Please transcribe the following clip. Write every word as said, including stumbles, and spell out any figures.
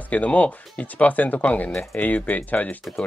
けども、いちパーセント還元ね、auPay チャージして取